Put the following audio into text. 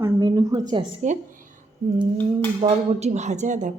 আমার মেনু হচ্ছে আজকে বরবটি ভাজা। দেখো।